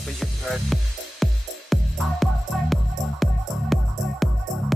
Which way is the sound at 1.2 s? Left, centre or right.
Centre.